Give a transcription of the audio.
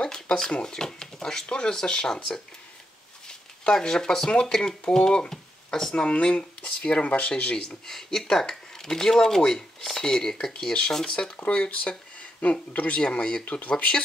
Давайте посмотрим, а что же за шансы? Также посмотрим по основным сферам вашей жизни. Итак, в деловой сфере какие шансы откроются? Ну, друзья мои, тут вообще